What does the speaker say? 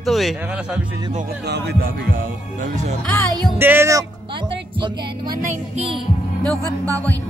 Ito eh. Kaya nga nasabi sa inyo, tokot na ako, dami ka ako. Dami sir. Ah, yung Hindi, no. butter chicken, 190. Lokat baboy.